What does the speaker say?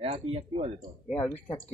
එයා කීයක් කිව්වද එතකොට? එයා 20ක්.